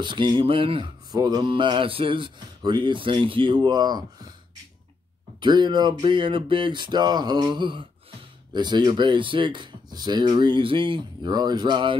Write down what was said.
Scheming for the masses, who do you think you are? Dreaming of being a big star. They say you're basic, they say you're easy, you're always right.